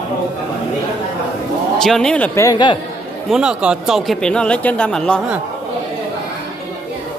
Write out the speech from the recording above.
Tsis yog neb lawm pem nkawd, mus no kom txaus kiag pem no lawv cov nrad mam los.